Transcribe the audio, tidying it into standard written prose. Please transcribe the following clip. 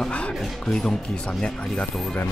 びっくりドンキーさんね、ありがとうございます。